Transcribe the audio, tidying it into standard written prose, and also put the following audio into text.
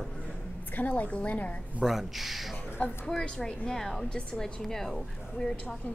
It's kind of like Linner. Brunch. Of course, right now, just to let you know, we're talking.